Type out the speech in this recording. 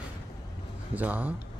그죠?